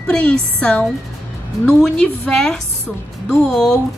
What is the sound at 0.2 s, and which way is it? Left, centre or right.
A woman's voice, centre.